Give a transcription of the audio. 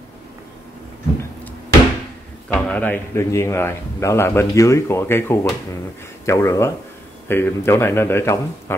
Còn ở đây đương nhiên rồi, đó là bên dưới của cái khu vực chậu rửa, thì chỗ này nên để trống.